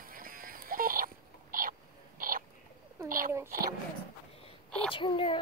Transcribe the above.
I'm not even sure this. I turned her.